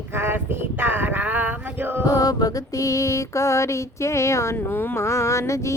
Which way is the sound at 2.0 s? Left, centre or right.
Left.